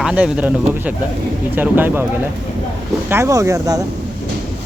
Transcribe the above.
कांदा आहे मित्रांनो, बघू शकता. विचारू काय भाव गेलाय. काय भाव गेला दादा?